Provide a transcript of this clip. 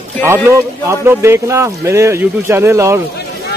आप लोग देखना मेरे यूट्यूब चैनल और।